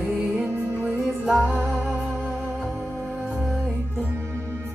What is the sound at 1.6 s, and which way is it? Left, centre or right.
Music, centre.